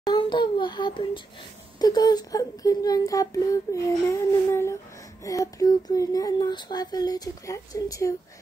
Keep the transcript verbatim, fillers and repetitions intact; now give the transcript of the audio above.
Found out what happened. The ghost pumpkin drink had blueberry in it, and then I looked, it had blueberry in it, and that's what I have allergic reaction to.